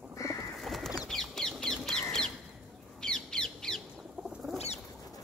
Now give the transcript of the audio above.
(no speech)